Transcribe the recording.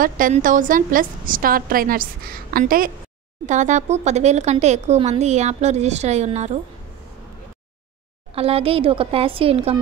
10,000 plus star trainers, అంటే దాదాపు 10,000 కంటే ఎక్కువ మంది ఈ యాప్లో రిజిస్టర్ అయి ఉన్నారు. అలాగే ఇది ఒక ప్యాసివ్ ఇన్కమ్.